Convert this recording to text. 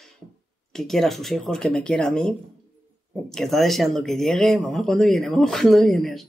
Que quiera a sus hijos, que me quiera a mí, que está deseando que llegue. Mamá, ¿cuándo viene? Mamá, ¿cuándo vienes?